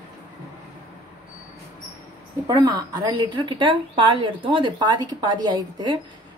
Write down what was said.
இப்போ நம்ம அரை லிட்டர் கிட்ட பால் எடுத்தோம், அது பாதிக்கு பாதி ஆயிடுது.